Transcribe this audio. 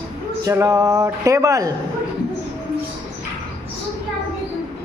ચલો, ટેબલ.